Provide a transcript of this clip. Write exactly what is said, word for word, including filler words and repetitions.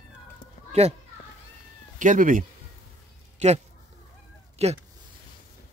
Gel. Gel bebeğim. Gel. Gel.